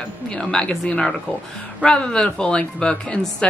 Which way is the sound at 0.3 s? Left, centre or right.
Centre.